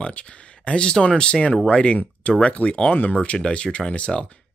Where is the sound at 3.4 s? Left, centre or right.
Centre.